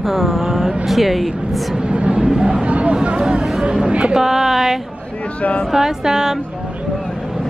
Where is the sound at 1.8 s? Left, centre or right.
Right.